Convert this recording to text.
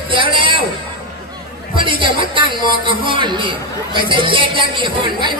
เตี๋ยวแล้ว พอดีจะมาตั้งหม้อกะฮ้อนนี่ ไปใส่แก๊สอย่างนี้ฮ้อนไว